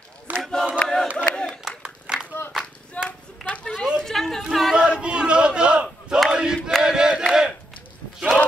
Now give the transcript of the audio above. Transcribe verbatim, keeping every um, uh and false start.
Zıplamaya Tayyip! Zıplatmayın, Çapulcular burada, Tayyip nerede?